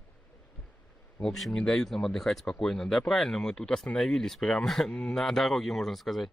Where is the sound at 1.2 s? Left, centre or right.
Centre.